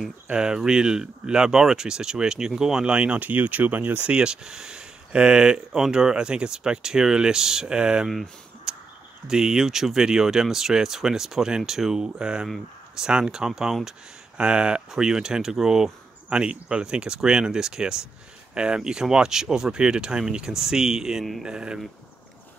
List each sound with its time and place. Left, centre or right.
0.3 s speech: centre
3.2 s speech: right
4.0 s speech: centre
8.7 s a sound: centre
9.3 s speech: centre
14.3 s speech: centre